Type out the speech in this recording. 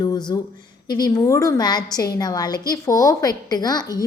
loose ఇవి మూడు match అయిన వాళ్ళకి పర్ఫెక్ట్గా ఈ